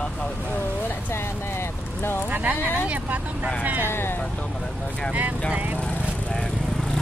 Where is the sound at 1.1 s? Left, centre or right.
Left.